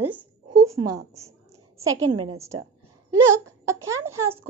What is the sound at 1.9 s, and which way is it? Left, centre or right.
Speech, right.